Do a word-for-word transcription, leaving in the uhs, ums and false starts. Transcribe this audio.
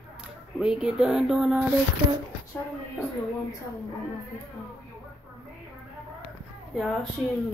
When you get done doing all that crap, Show them using a warm towel to wipe my face off. Y'all, she using.